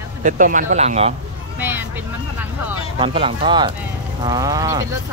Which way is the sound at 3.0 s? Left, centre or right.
Centre.